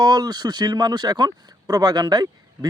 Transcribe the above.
সুশীল মানুষ এখন প্রোপাগান্ডায়।